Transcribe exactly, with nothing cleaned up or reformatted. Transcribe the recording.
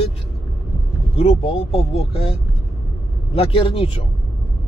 Grubą powłokę lakierniczą.